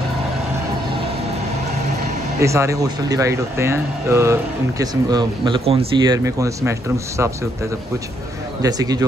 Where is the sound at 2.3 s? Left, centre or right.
Centre.